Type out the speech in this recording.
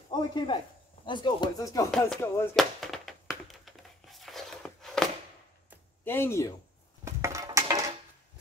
Oh, it came back. Let's go, boys. Let's go. Let's go. Let's go. Dang you.